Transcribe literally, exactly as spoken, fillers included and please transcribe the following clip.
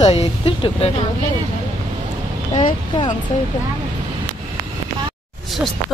यति टुक्रा टुक्रा। एक हुन्छ। सस्तो।